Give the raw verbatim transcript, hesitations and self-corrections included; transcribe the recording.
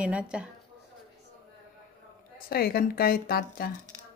นี่นะจ๊ะ ใส่กรรไกรตัดจ้ะ